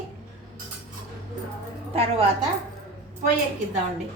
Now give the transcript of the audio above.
తర్వాత పొయ్యి ఎక్కిద్దామండి.